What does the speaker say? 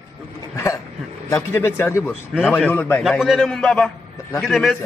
N ap kite Betty a, tande bòs. Non, monchè. N ap konnen moun papa. Kite Betty.